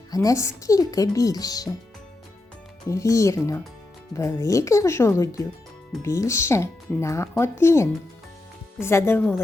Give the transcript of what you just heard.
А наскільки більше? Вірно, великих жолудів більше на один. Задоволені.